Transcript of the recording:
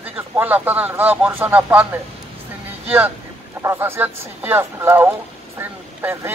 Που όλα αυτά τα λεφτά θα μπορούσαν να πάνε στην υγεία, την προστασία της υγείας του λαού, στην παιδεία.